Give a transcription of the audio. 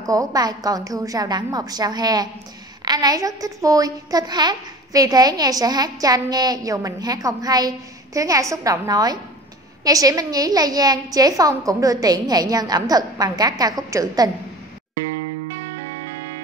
Cố bài Còn thương rau đắng mọc sau hè. Anh ấy rất thích vui, thích hát, vì thế Nga sẽ hát cho anh nghe dù mình hát không hay, Thúy Nga xúc động nói. Nghệ sĩ Minh Nhí Lê Giang, Chế Phong cũng đưa tiễn nghệ nhân ẩm thực bằng các ca khúc trữ tình.